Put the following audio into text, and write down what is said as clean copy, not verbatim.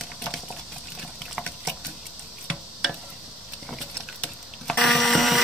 (no speech)